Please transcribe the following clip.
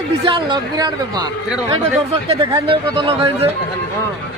বিশাল লোক, বিরাট ব্যাপার। এটা দর্শককে দেখাই নেবে কত লোক হয়েছে। হ্যাঁ।